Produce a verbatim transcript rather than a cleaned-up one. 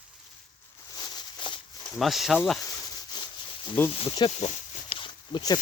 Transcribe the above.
Maşallah. Bu, bu çöp bu. Bu çöp.